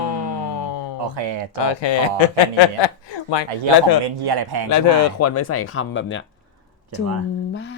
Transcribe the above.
โอเคจบ โอเค พอแค่นี้ ไม่ ไอ้เหี้ย และเธอ ของเล่นเหี้ยอะไรแพง และเธอควรไปใส่คำแบบเนี้ย เขียนว่า จุมบ้า